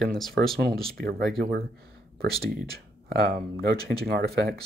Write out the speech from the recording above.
Again, this first one will just be a regular prestige. No changing artifacts.